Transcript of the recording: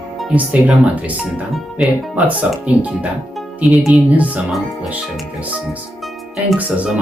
Instagram adresinden ve WhatsApp linkinden dilediğiniz zaman ulaşabilirsiniz. En kısa zamanda.